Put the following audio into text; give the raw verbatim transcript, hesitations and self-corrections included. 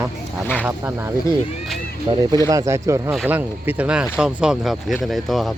ตามมาครับด้านหน้าเวที ตอนนี้พยาบาลสายจวดเฮากำลังพิจารณาซ่อมๆนะครับเฮ็ดจังไดต่อครับ